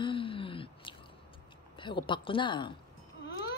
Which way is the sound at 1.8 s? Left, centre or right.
Centre.